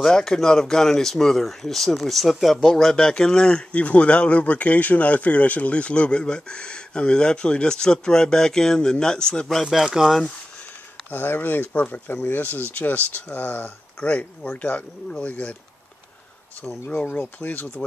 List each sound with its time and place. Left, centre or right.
0.0 s speech: centre
9.5 s speech: centre
11.1 s speech: left
16.9 s speech: left